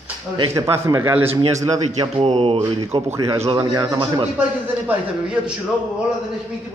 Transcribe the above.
Έχετε πάθει μεγάλες ζημιές δηλαδή και από υλικό που χρειαζόταν για τα μαθήματα; Υπάρχει και δεν υπάρχει. Τα βιβλία του συλλόγου όλα δεν έχει μείνει τίποτα.